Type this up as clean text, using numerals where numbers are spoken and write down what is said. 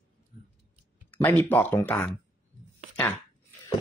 ไม่มีปลอกตรงกลาง อ่ะ